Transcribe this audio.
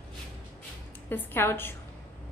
This couch.